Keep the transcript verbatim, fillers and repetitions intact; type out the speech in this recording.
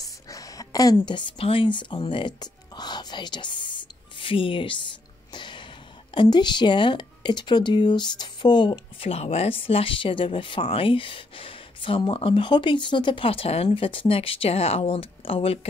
And the spines on it, oh, they're just fierce. And this year it produced four flowers. Last year there were five. So I'm, I'm hoping it's not a pattern that next year I won't, I will